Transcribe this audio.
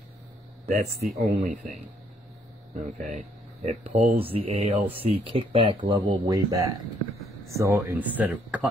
That's the only thing. Okay? It pulls the ALC kickback level way back. So instead of